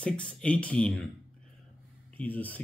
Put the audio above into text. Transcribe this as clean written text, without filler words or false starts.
618. Diese